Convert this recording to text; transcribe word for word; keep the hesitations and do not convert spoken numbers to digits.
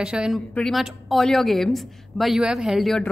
Pressure in pretty much all your games, but you have held your draw.